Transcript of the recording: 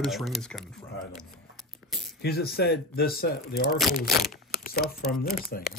This ring is coming from. I don't know. Because it said this set, the article was like stuff from this thing.